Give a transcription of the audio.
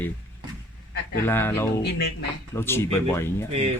เวลาเรา พี่นึกไหม เราฉี่บ่อยๆอย่างเงี้ย